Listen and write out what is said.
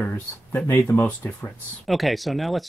That made the most difference. Okay, so now let's